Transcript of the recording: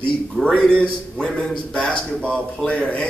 The greatest women's basketball player.